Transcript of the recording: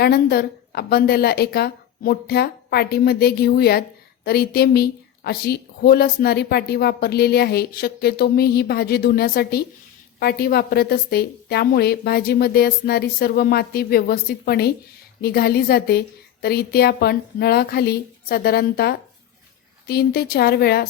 त्यानंतर आपण त्याला एका मोठ्या पाटीमध्ये घेऊयात. तर इथे मी अशी होल असणारी पाटी वापरलेली आहे. शक्यतो मी ही भाजी धुण्यासाठी पाटी वापरत असते, त्यामुळे भाजीमध्ये असणारी सर्व माती व्यवस्थितपणे निघाली जाते. तर इथे आपण नळाखाली साधारणतः 3 ते 4 वेळा.